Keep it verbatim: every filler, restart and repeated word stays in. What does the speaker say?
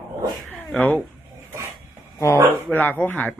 แล้วพอเวลาเขาหายไป